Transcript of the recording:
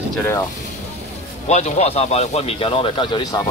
是这个哦。我彼阵看300，我物件拢袂介绍你300。